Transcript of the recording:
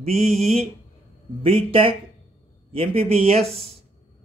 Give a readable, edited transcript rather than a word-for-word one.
BE, BTech, MBBS.